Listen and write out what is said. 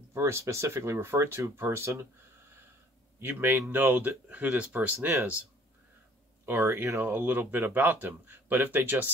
Specifically referred to a person, you may know who this person is, or, you know, a little bit about them. But if they just